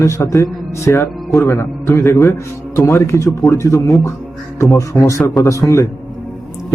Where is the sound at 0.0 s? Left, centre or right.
Left.